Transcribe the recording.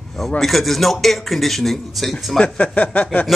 All right. Because there's no air conditioning. See, somebody.